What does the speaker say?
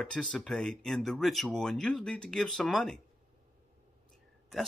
Participate in the ritual and usually to give some money. That's